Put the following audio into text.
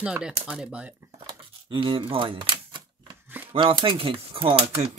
No idea. I didn't buy it. You didn't buy this? Well, I think it's quite a good